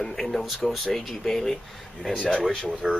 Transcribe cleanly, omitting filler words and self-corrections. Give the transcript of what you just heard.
In Nova Scotia, A.G. Bailey. Unique situation with her.